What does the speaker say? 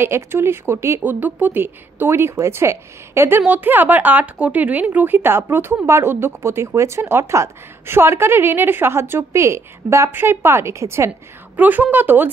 41 কোটি উদ্যোগপতি তৈরি হয়েছে। এদের মধ্যে আবার 8 কোটি ঋণ গ্রহীতা প্রথমবার উদ্যোগপতি হয়েছেন, অর্থাৎ সরকারের ঋণের সাহায্য পেয়ে ব্যবসায় পা রেখেছেন। প্রসঙ্গত,